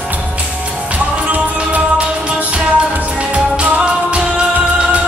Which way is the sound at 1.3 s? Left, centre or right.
Right.